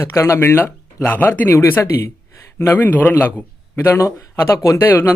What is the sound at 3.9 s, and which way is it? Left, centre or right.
Speech, left.